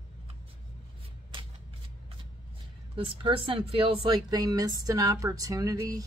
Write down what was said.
This person feels like they missed an opportunity